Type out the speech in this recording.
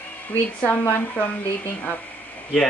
With someone from dating app. Yeah.